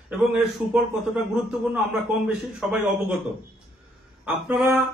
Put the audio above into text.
এবং এর সুফল কতটা গুরুত্বপূর্ণ আমরা কম বেশি সবাই অবগত। আপনারা।